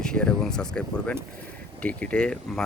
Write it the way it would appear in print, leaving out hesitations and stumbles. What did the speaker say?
Share এবং subscribe করবেন। টিকিটে।